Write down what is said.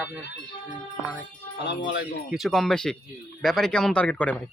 আপনার মানে কিছু কম বেশি। ব্যাপারী কেমন টার্গেট করে ভাই?